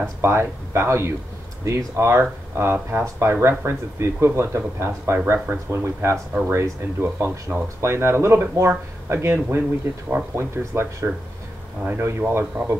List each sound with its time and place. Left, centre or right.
0.2 s speech: right